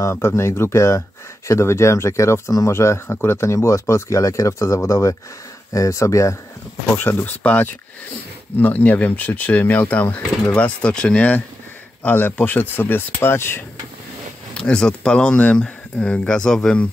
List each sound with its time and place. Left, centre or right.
0.1 s speech: left
7.0 s speech: left
14.5 s speech: centre